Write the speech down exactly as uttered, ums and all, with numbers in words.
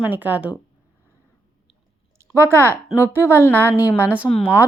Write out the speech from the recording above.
అని కాదు. ఒక నొప్పి వలన నీ మనసు మారు.